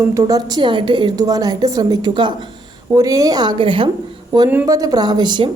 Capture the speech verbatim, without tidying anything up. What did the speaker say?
തുടർച്ചയായിട്ട് എഴുതുവാനായിട്ട് ശ്രമിക്കുക. ഒരേ ആഗ്രഹം ഒൻപത് പ്രാവശ്യം.